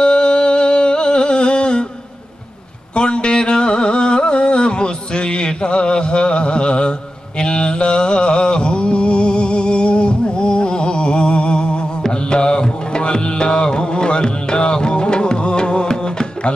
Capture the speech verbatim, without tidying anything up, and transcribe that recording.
कोंडेरा मुस इलाहा इल्लाहू। अल्लाहू अल्लाहू अल्लाहू।